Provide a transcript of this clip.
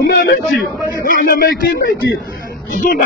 ما ميتين، احنا ميتين ميتين. خذونا.